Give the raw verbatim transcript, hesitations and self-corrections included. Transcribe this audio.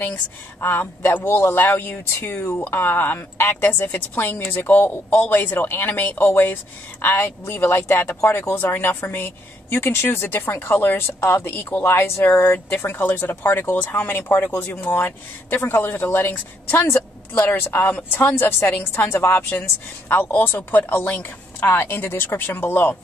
Um, that will allow you to um, act as if it's playing music al- always. It'll animate always. I leave it like that. The particles are enough for me. You can choose the different colors of the equalizer, different colors of the particles, how many particles you want, different colors of the lettings, tons of letters, um, tons of settings, tons of options. I'll also put a link uh, in the description below.